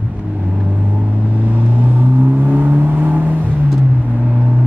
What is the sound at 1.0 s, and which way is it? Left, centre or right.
Vehicle, right.